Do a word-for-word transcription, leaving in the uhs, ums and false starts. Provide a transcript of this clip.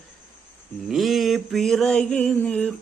നീ പിറകിൽ.